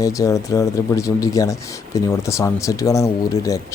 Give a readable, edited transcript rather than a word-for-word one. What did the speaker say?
ഓരോരുത്തർ ഓരോരുത്തർ പിടിച്ചുകൊണ്ടിരിക്കുകയാണ്. പിന്നെ ഇവിടുത്തെ സൺസെറ്റ് കാണാൻ ഒരു രക്ഷ.